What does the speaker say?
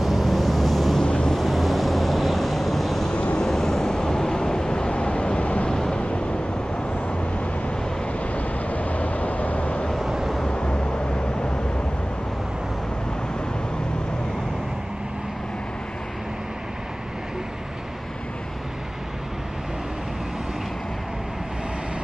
(no speech)